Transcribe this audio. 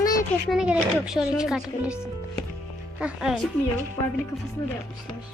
Bunları kesmene gerek yok. Şöyle çıkartabilirsin. Heh, öyle. Çıkmıyor. Barbie'nin kafasına da yapmışlar.